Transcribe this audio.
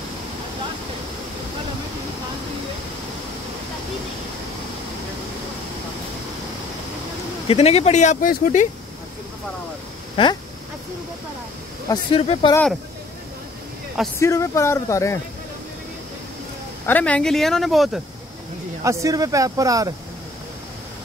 कितने की पड़ी है आपको ये स्कूटी? है? 80 रुपये पर आवर। 80 रुपये पर आवर, 80 रुपये पर आवर बता रहे हैं। अरे महंगी लिए इन्होंने बहुत, 80 रुपये पर आवर।